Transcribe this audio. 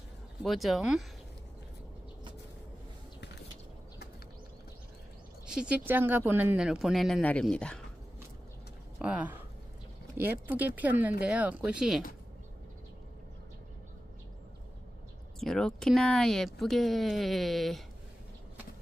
모종 시집장가 보내는 날입니다. 와, 예쁘게 피었는데요. 꽃이 이렇게나 예쁘게.